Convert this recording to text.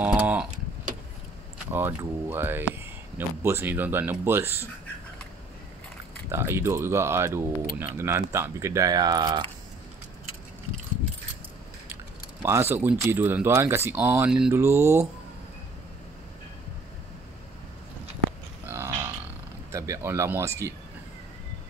Aduh hai. Nervous ni tuan-tuan, nervous. Tak hidup juga. Aduh, nak kena hantar pergi kedai lah. Masuk kunci dulu tuan-tuan, kasih on dulu. Kita biar on lama sikit.